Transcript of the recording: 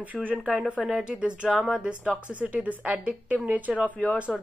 Confusion kind of energy, this drama, this toxicity, this addictive nature of yours or